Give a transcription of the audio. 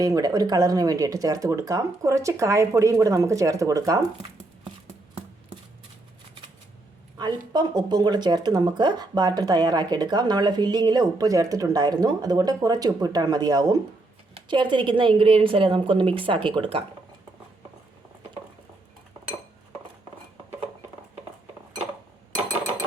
കൂടെ ഒരു കളറിന് വേണ്ടിയിട്ട് ചേർത്ത് കൊടുക്കാം. കുറച്ച് കായപ്പൊടിയും കൂടെ നമുക്ക് ചേർത്ത് കൊടുക്കാം. അല്പം ഉപ്പും കൂടെ ചേർത്ത് നമുക്ക് ബാറ്റർ തയ്യാറാക്കിയെടുക്കാം. നമ്മളെ ഫില്ലിങ്ങിൽ ഉപ്പ് ചേർത്തിട്ടുണ്ടായിരുന്നു, അതുകൊണ്ട് കുറച്ച് ഉപ്പ് ഇട്ടാൽ മതിയാവും. ചേർത്തിരിക്കുന്ന ഇൻഗ്രീഡിയൻസ് എല്ലാം നമുക്കൊന്ന് മിക്സ് ആക്കി കൊടുക്കാം.